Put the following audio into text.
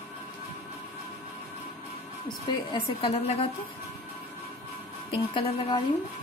इस पर ऐसे कलर लगाते, पिंक कलर लगा रही हूँ।